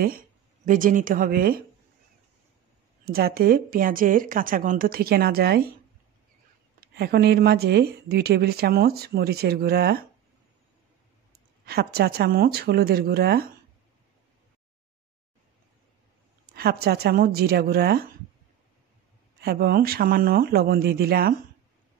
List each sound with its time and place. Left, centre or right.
0.0 s speech: right
3.1 s speech: right
6.8 s speech: right
11.6 s speech: right
16.5 s speech: right
19.4 s speech: right